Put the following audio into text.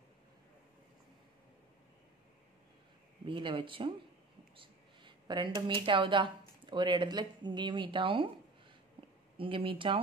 பியில் வச்சும் இப்போ ரெண்டும் மீட் ஆகுதா? ஒரு இடத்துல இங்கேயும் மீட் ஆகும், இங்கே மீட் ஆகும்.